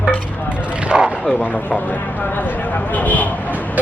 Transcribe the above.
เออวางตรงขอบเลย